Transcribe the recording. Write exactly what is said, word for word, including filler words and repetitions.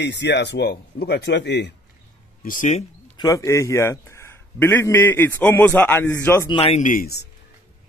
Is here as well. Look at twelve A. You see, twelve A here. Believe me, it's almost, and it's just nine days.